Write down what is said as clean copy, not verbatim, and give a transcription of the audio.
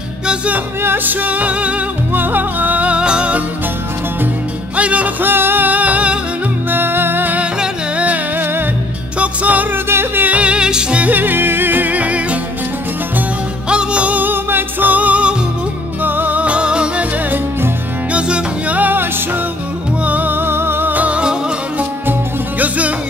Gözüm yaşım var. Ayrılık ölümlere çok zor demiştim. Al bu mektubumdan hele, gözüm yaşım var. Gözüm.